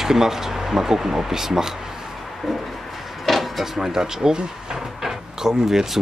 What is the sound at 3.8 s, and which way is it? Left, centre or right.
Speech, centre.